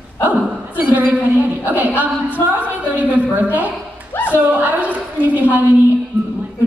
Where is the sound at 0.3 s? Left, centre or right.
Right.